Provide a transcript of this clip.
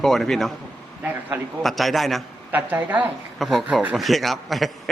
โก้นะพี่เนาะ ได้กับคาริโก้ ตัดใจได้นะ ตัดใจได้ ครับผมโอเคครับ